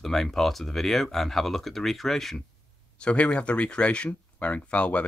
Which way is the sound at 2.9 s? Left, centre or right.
Left.